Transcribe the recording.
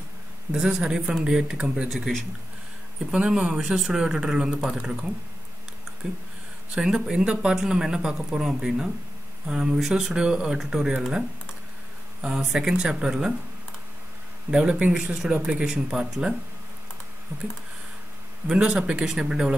This is Hari from DIT Computer Education. இப்போ வந்து நம்ம visual studio tutorial வந்து பார்த்துட்ருக்கோம். ஓகே, ஸோ இந்த பார்ட்டில் நம்ம என்ன பார்க்க போகிறோம் அப்படின்னா, நம்ம விஷுவல் ஸ்டுடியோ டியூட்டோரியலில் செகண்ட் சாப்டரில் developing visual studio application பார்ட்டில், okay, Windows application எப்படி டெவலப்